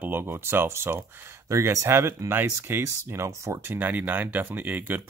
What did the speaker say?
Logo itself. So there you guys have it. Nice case, you know, $14.99, definitely a good